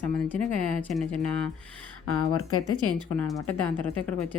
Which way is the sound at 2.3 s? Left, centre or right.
Left.